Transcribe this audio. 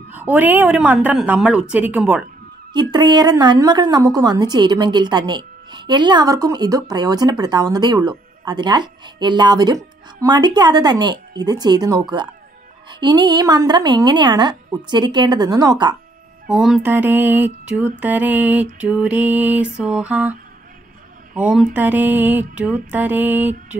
ഒരേ ഒരു മന്ത്രം നമ്മൾ ഉച്ചരിക്കുമ്പോൾ ഇത്രയേറെ നന്മകൾ നമുക്ക് വന്നു ചേരുമെങ്കിൽ തന്നെ എല്ലാവർക്കും ഇത് പ്രയോജനപ്പെടുത്താവുന്നതേയുള്ളൂ. അതിനാൽ എല്ലാവരും മടിക്കാതെ തന്നെ ഇത് ചെയ്തു നോക്കുക. ഇനി ഈ മന്ത്രം എങ്ങനെയാണ് ഉച്ചരിക്കേണ്ടതെന്ന് നോക്കാം. ഓം തരേ to തരേ to Re Soha. Om തരേ to തരേ to.